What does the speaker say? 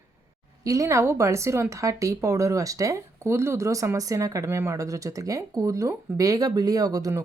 ಇಲ್ಲಿ ನಾವು ಬಳಸಿರುವಂತಹ tea powder ಅಷ್ಟೇ, ಕೂದಲು ಉದುರೋ ಸಮಸ್ಯೆನ ಕಡಿಮೆ ಮಾಡೋದ್ರ ಜೊತೆಗೆ ಕೂದಲು ಬೇಗ ಬಿಳಿಯಾಗೋದನ್ನು.